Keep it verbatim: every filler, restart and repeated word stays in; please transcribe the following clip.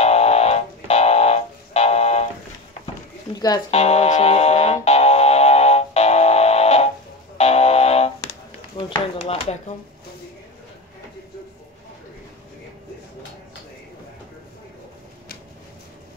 You guys can really see it now. I'm gonna turn the light back on.